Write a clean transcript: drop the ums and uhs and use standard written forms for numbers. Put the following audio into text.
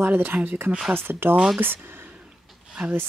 A lot of the times we come across the dogs. I have this.